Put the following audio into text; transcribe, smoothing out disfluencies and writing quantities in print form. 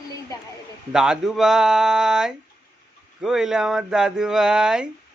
দাদু ভাই কইলে আমার দাদু ভাই।